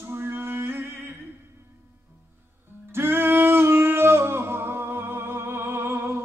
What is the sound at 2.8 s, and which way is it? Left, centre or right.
Music, right.